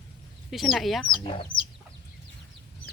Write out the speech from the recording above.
Hindi siya naiyak? Hindi na.